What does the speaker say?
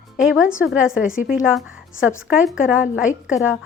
A1 Sugras रेसिपीला subscribe करा, like करा.